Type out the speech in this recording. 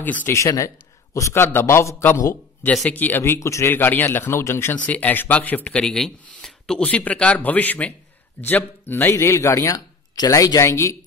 station है उसका दबाव कम हो, जैसे कि अभी कुछ रेलगाड़ियां लखनऊ जंक्शन से ऐशबाग शिफ्ट करी गई, तो उसी प्रकार भविष्य में जब नई रेलगाड़ियां चलाई जाएंगी